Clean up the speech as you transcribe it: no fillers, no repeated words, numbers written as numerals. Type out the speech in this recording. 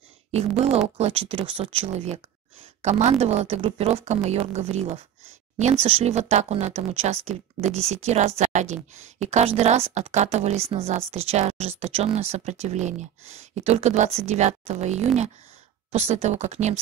Их было около 400 человек. Командовал этой группировкой майор Гаврилов. Немцы шли в атаку на этом участке до 10 раз за день и каждый раз откатывались назад, встречая ожесточенное сопротивление. И только 29 июня, после того, как немцы